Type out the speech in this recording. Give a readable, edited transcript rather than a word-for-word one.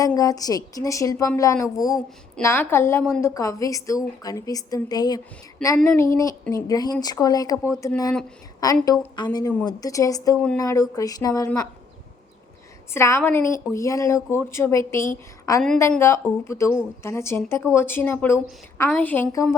అందంగా చెక్కిన శిల్పంలా నువ్వు నా కళ్ళ ముందు కవ్విస్తూ కనిపిస్తుంటే నన్ను నేనే నిగ్రహించుకోలేకపోతున్నాను అంటూ ఆమెను ముద్దు చేస్తూ ఉన్నాడు కృష్ణవర్మ. శ్రావణిని ఉయ్యాలలో కూర్చోబెట్టి అందంగా ఊపుతూ తన చెంతకు వచ్చినప్పుడు ఆమె శంఖం.